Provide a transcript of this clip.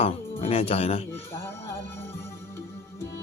ไม่แน่ใจนะ